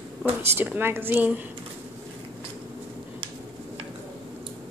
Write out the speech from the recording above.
Move you stupid magazine.